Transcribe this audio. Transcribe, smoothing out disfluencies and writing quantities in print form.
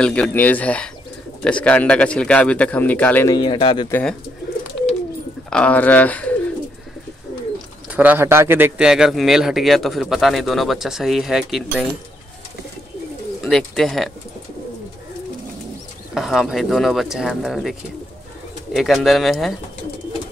Good news है। तो इसका अंडा का छिलका अभी तक हम निकाले नहीं है, हटा देते हैं और थोड़ा हटा के देखते हैं। अगर मेल हट गया तो फिर पता नहीं दोनों बच्चा सही है कि नहीं, देखते हैं। हाँ भाई दोनों बच्चा है अंदर में, देखिए एक अंदर में है।